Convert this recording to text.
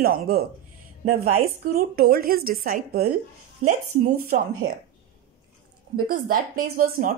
Longer. The wise guru told his disciple, let's move from here, because that place was not